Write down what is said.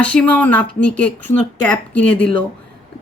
মাসিমাও নাতনিকে সুন্দর ক্যাপ কিনে দিল।